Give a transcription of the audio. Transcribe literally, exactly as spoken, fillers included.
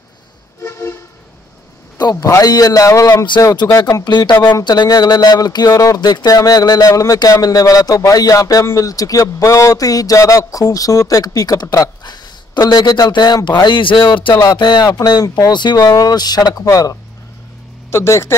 तो भाई ये लेवल हमसे हो चुका है कंप्लीट। अब हम चलेंगे अगले लेवल की ओर और देखते हैं हमें अगले लेवल में क्या मिलने वाला। तो भाई यहाँ पे हम मिल चुकी है बहुत ही ज़्यादा खूबसूरत एक पिकअप ट्रक। तो लेके चलते हैं भाई इसे और चलाते हैं अपने इम्पॉसिबल सड़क पर। तो देखते।